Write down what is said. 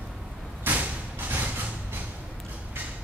(no speech)